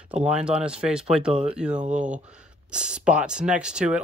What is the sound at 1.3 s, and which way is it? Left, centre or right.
Speech, right.